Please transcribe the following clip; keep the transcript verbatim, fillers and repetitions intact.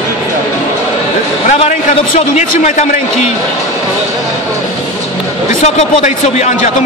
Prawa ręka do przodu, nie trzymaj tam ręki. Wysoko podejdź sobie, Andzia. To